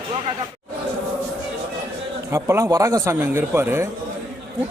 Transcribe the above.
அப்போல்லாம் வராகசாமி அங்கே இருப்பார்.